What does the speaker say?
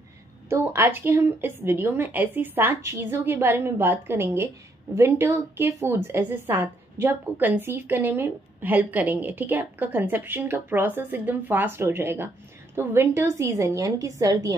तो आज के हम इस वीडियो में ऐसी 7 चीज़ों के बारे में बात करेंगे, विंटर के फूड्स ऐसे 7 जो आपको कंसीव करने में हेल्प करेंगे, ठीक है। आपका कंसेप्शन का प्रोसेस एकदम फास्ट हो जाएगा। तो विंटर सीजन यानी कि सर्दियाँ।